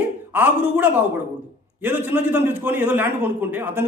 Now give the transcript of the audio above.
ఆ గురువు కూడా బాగుపడకూడదు. ఏదో చిన్న జీతం తెచ్చుకొని ఏదో ల్యాండ్ కొనుక్కుంటే అతను.